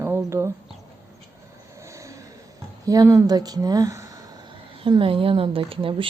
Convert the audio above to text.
Oldu. Yanındakine, hemen yanındakine bu.